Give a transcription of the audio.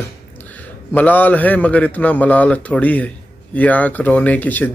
मलाल है मगर इतना मलाल थोड़ी है, ये आंख रोने की।